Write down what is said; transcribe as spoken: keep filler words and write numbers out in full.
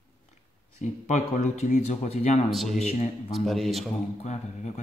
Sì, poi con l'utilizzo quotidiano le Sì, bollicine vanno via spariscono. comunque, eh, perché.